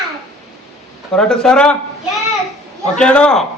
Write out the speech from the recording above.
പറയട്ടെ Sarah? Okay ആണോ?